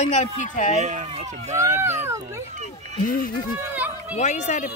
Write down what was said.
Not a PK. Yeah, that's a bad, bad call. Why is that a